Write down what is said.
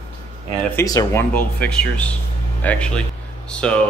And if these are one bulb fixtures, actually, so